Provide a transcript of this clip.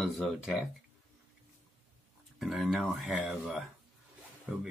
Zotac, and I now have